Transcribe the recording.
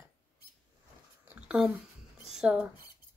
So.